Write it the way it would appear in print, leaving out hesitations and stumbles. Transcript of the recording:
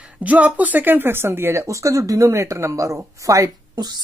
जो आपको second fraction दिया जाए उसका जो डिनोमिनेटर नंबर हो 5,